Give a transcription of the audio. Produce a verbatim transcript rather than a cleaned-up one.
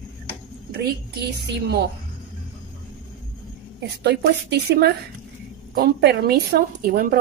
Riquísimo. Estoy puestísima, con permiso y buen provecho.